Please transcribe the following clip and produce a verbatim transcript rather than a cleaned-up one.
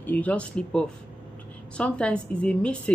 You just sleep off. Sometimes it's a message.